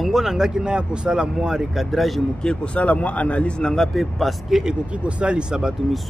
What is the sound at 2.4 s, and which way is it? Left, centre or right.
Speech, centre.